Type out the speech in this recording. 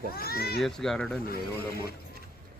हेच गार्डन आहे एवढं मोठं.